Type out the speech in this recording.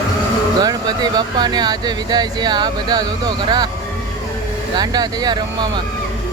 ગણપતિ બાપ્પાને આજે વિદાય છે. આ બધા જોતો ખરા, ગાંડા થયા રમવામાં.